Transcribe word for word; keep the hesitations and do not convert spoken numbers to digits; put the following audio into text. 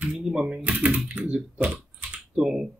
Minimamente executado. Então,